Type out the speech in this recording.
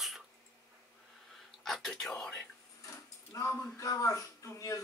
Atâtea ore. N-am mâncat Dumnezeu.